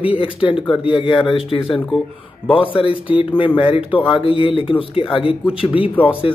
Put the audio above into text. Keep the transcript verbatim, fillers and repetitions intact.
भी एक्सटेंड कर दिया गया रजिस्ट्रेशन को। बहुत सारे स्टेट में मेरिट तो आ गई है, लेकिन उसके आगे कुछ भी प्रोसेस।